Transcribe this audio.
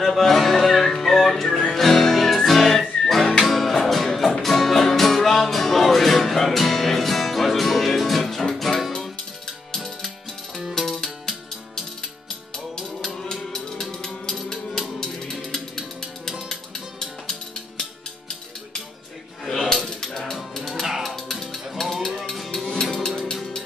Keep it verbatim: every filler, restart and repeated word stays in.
A bottle of porter and he said, Went around the floor, you cut me. Wasn't it the truth I told?